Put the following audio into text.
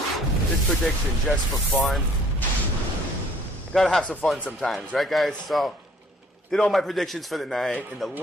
This prediction just for fun. Gotta have some fun sometimes, right, guys? So, did all my predictions for the night. In the